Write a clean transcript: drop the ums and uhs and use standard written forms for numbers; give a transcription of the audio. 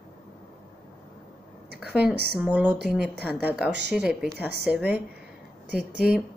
თქვენს მოლოდინებთან დაკავშირებით ასევე დიდი.